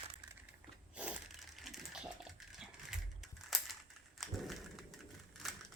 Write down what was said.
Okay.